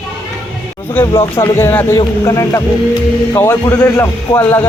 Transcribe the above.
जसं काही ब्लॉग चालू केला ना, आता यो कनन टाकू कवर कुठेतरी लपवायला लागेल.